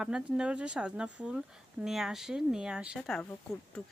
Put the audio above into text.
চিন্তা করছি সাজনা ফুল নিয়ে আসে তারপর।